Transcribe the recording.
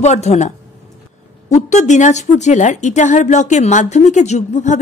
বর্ধনা। উত্তর দিনাজপুর জেলার ইটাহার ব্লকে মাধ্যমিকে যুগ্মভাবে।